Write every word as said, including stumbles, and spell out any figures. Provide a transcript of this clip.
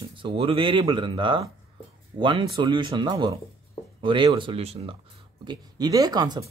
So ஒரு variable இருந்தால் one solution தான் வரும், ஒரே ஒரு சொல்யூஷன் தான். ஓகே, இதே கான்செப்ட்.